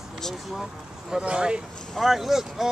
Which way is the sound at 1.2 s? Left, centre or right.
Centre.